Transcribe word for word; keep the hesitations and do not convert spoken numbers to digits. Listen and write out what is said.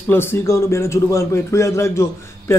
Plus C કરવાનું, બેને છૂટું પાડવાનું. એટલું યાદ રાખજો.